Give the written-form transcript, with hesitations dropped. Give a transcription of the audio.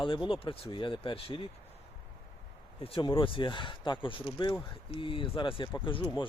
Але воно працює, я не перший рік. І в цьому році я також робив. І зараз я покажу, може.